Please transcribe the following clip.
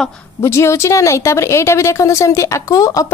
ବୁଝି ହେଉଛି ନା ନାଇଁ? ତାପରେ ଏଇଟା ବି ଦେଖନ୍ତୁ ସେମିତି, ଆକୁ।